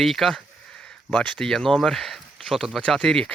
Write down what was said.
Рійка. Бачите, є номер. Що то, 20-й рік.